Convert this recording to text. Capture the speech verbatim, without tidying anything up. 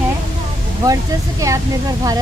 है वर्चस्व के आत्मनिर्भर भारत।